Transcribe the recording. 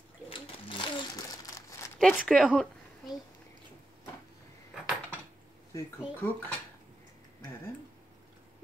Lidt skør hund. Det er kuk kuk. Hvad er det?